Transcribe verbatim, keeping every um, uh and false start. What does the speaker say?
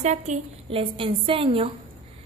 Aquí les enseño.